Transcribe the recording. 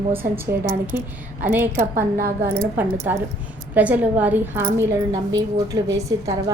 మోసం చేయడానికి అనేక పన్నాగాలను పన్నుతారు. ప్రజలు వారి హామీలను నమ్మి ఓట్లు వేసి తర్వాత.